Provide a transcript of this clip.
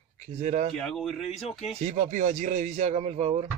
¿Qué será? ¿Qué hago? ¿Voy reviso o qué? Sí, papi, vaya y revise, hágame el favor.